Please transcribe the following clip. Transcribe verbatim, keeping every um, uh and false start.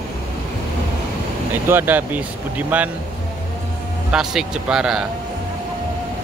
Nah, itu ada bis Budiman Tasik Jepara.